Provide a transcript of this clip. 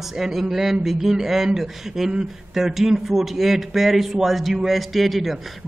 And England began, and in 1348 Paris was devastated.